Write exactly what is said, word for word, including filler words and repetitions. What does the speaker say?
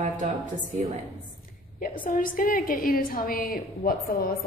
Diopter sphere lens. Yep, so I'm just going to get you to tell me what's the lowest